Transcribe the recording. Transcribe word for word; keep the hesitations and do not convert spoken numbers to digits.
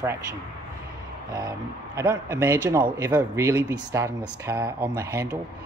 Traction. Um, I don't imagine I'll ever really be starting this car on the handle.